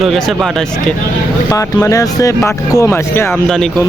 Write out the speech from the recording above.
গেছে পাট আজকে। পাট মানে আছে পাট কম আজকে, আমদানি কম।